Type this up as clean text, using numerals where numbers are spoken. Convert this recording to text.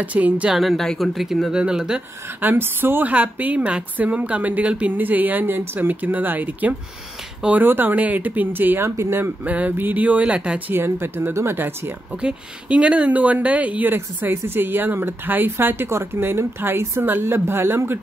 ചേഞ്ചാണ് ഉണ്ടായിക്കൊണ്ടിരിക്കുന്നത് എന്നുള്ളത്. I am so happy. Maximum കമൻറ്റുകൾ പിന്ന് ചെയ്യാൻ ഞാൻ ശ്രമിക്കുന്നതായിരിക്കും. ഓരോ തവണയായിട്ട് പിൻ ചെയ്യാം, പിന്നെ വീഡിയോയിൽ അറ്റാച്ച് ചെയ്യാൻ പറ്റുന്നതും അറ്റാച്ച് ചെയ്യാം. ഓക്കെ, ഇങ്ങനെ നിന്നുകൊണ്ട് ഈ ഒരു എക്സസൈസ് ചെയ്യുക. നമ്മുടെ തൈ ഫാറ്റ് കുറയ്ക്കുന്നതിനും തൈസ് നല്ല ബലം കിട്ടും.